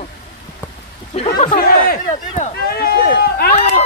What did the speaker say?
때려, 때려.